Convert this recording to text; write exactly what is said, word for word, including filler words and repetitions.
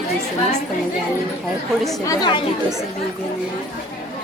ગઈ છે મસ્ત મજાની. હવે ખુરશી બેહાડી દીધી છે બે બેનને.